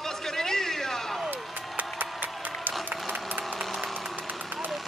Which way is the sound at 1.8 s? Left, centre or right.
Right.